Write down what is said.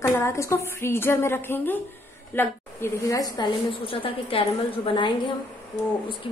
लगा के इसको फ्रीजर में रखेंगे। ये देखिए गाइस, पहले मैं सोचा था कि कैरमल जो बनाएंगे हम वो उसकी।